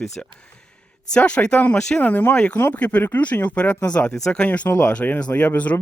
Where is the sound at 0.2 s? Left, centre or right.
Centre.